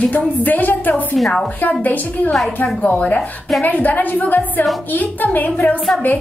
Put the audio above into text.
Então veja até o final, já deixa aquele like agora pra me ajudar na divulgação e também pra eu saber.